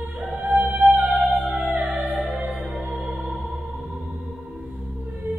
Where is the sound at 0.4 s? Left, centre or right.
Right.